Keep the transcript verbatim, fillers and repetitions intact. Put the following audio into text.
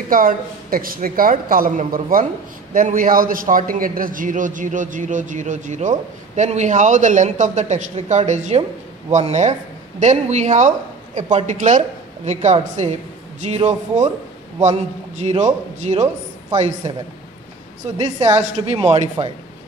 Record, text record, column number one. Then we have the starting address zero zero zero zero zero. Then we have the length of the text record, assume one F. Then we have a particular record, say zero four one zero zero five seven. So this has to be modified.